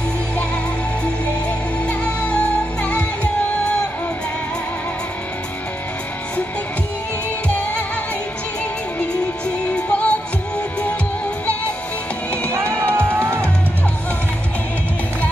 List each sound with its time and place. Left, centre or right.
1.9 s music: left
9.7 s music: left
12.8 s music: right